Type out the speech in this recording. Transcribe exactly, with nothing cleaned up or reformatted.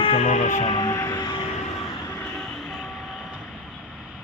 Che allora sono amico.